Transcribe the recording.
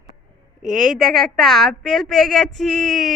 এই দেখ একটা আপেল পেয়ে গেছি।